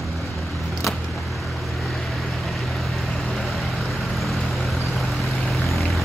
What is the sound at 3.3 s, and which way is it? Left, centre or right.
Vehicle, centre.